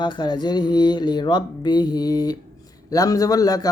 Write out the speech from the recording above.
খারাজের হি, লিরব্বিহি। লাম জবর লাকা।